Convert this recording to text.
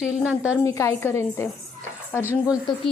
नंतर मी काय करेन ते. अर्जुन बोलतो की.